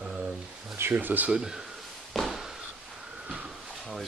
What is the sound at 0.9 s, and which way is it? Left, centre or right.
Speech, right.